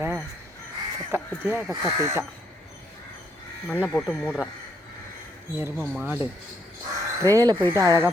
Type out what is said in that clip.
கக்கா பற்றியா? கக்கா போயிட்டா. மண்ணை போட்டு மூடுறா. எருமை மாடு ட்ரேயில் போயிட்டு அழகாக.